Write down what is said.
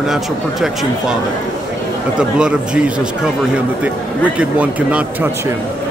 Supernatural protection, Father. That the blood of Jesus cover him, that the wicked one cannot touch him.